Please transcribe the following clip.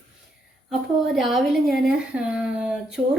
അപ്പോൾ രാവിലെ ഞാൻ ചോറ്